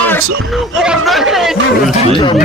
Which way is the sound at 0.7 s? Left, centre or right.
Centre.